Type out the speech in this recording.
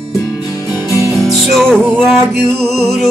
So argued.